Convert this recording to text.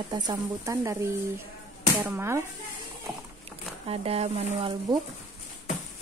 Kata sambutan dari Thermal, ada manual book.